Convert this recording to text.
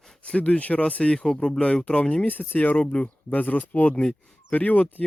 Слідуючий раз я їх обробляю в травні місяці, я роблю безрозплодний період.